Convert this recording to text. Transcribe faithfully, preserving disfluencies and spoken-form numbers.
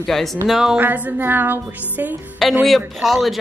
You guys know. As of now, we're safe. And, and we apologize.